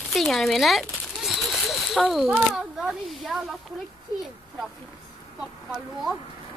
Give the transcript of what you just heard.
Fingrene mine. Faen da, din jævla kollektivtrafikkfucka lov.